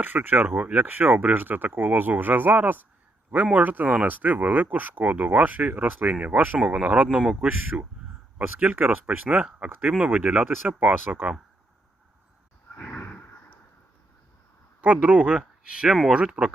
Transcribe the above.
Першу чергу, якщо обріжете таку лозу вже зараз, ви можете нанести велику шкоду вашій рослині, вашому виноградному кущу, оскільки розпочне активно виділятися пасока. По-друге, ще можуть